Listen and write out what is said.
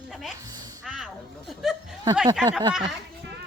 ใช่ไหมอ้าว ช่วยกันทำมาหากิน